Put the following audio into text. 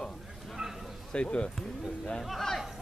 Sei tu, sei tu, ya.